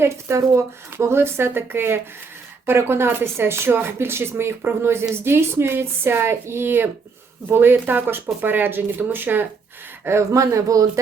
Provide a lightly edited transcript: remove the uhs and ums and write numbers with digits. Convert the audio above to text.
В таро, могли все-таки переконатися, що більшість моїх прогнозів здійснюється, і були також попереджені, тому що в мене волонтер.